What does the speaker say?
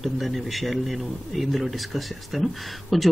ఉంటుందనే విషయాలు నేను ఇందులో డిస్కస్ చేస్తాను. కొంచెం.